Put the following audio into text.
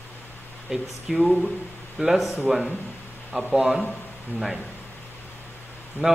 X cube plus 1 upon 9. Now.